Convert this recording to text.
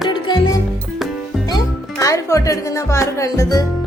എടുക്കാന്? ആര് ഫോട്ടോ എടുക്കുന്ന പാറു കണ്ടത്?